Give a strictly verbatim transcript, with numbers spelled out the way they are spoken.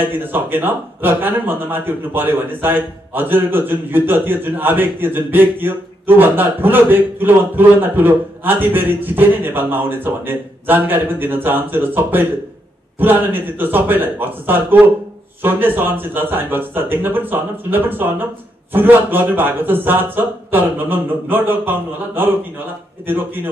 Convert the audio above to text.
दिन सकेन र कानुनभन्दा माथि उठ्नु पर्यो भने सायद हजुरहरूको जुन युद्ध थियो, जुन आवेग थियो, जुन वेग थियो, त्योभन्दा ठुलो वेग, ठुलो ठुलोभन्दा ठुलो आँधी बेरी छिटै नै नेपालमा आउनेछ भन्ने जानकारी पनि दिन चाहन्छु। र सबै पुरानो नेतृत्व सबैलाई भ्रष्टाचारको सोध्ने सहनशीलता छ, हामी भ्रष्टाचार देख्न पनि सहन्नौँ, सुन्न पनि सहन्नौँ। सुरुवात गर्नु भएको छ, साथ छ, तर नडग पाउनु होला, नरोकिनु होला। यदि रोकिनु।